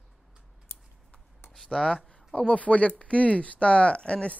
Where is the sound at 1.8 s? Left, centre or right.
Left.